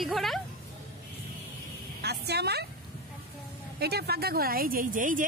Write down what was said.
ঘোড়া আসছে আমার, এটা পাকা ঘোড়া। এই যে এই যে এই যে।